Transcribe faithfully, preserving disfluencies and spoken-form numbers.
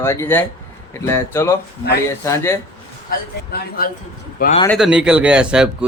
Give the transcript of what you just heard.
વાગી જાય. એટલે ચલો, મળીએ સાંજે. પાણી તો નીકળ ગયા સાહેબ.